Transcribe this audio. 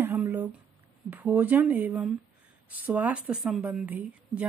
हम लोग भोजन एवं स्वास्थ्य संबंधी।